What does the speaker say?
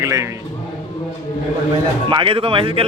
मी मागे तुका मेसेज केला.